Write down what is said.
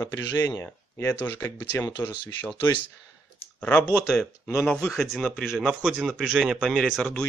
Напряжения. Я это уже как бы тему тоже освещал. То есть работает, но на выходе напряжения, на входе напряжения померить Arduino.